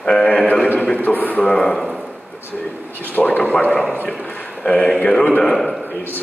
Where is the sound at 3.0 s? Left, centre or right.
Left.